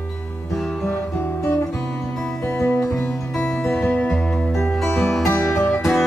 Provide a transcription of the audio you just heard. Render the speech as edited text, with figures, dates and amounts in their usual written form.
(no speech)